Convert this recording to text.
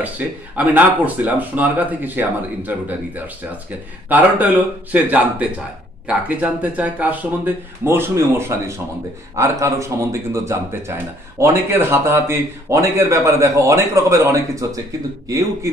আসছে। আমি না করছিলাম, সোনারগাঁ থেকে সে আমার ইন্টারভিউটা নিতে আসছে আজকে। কারণটা হলো সে জানতে চায়। কাকে জানতে চায়? কার সম্বন্ধে? মৌসুমী ওমর সানির সম্বন্ধে। আর কারো সম্বন্ধে কিন্তু জানতে চায় না। অনেকের হাতাহাতি, অনেকের ব্যাপারে দেখো অনেক রকমের অনেক কিছু হচ্ছে, কিন্তু কেউ কিন্তু